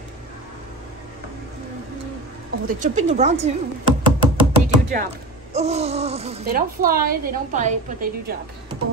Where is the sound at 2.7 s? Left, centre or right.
Right.